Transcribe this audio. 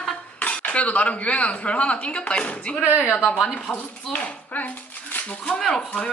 그래도 나름 유행하는 별 하나 낑겼다, 이거 그지? 그래, 야, 나 많이 봐줬어. 그래. 너 카메라 가요.